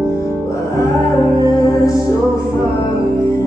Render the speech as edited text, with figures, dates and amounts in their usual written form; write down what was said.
While I ran so far.